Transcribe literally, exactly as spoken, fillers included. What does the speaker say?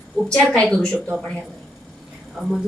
उपचार काय करू शकतो आपण यावर? मधु.